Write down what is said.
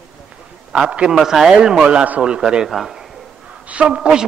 आपके मसाइल मौला सोल्व करेगा, सब कुछ।